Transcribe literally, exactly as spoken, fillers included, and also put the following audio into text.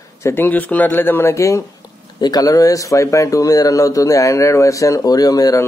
Setting చూసుకున్నట్లయితే మనకి ఈ colour O S five point two మీద రన్ అవుతుంది. ఆండ్రాయిడ్ వర్షన్ ఓరియో మీద రన్.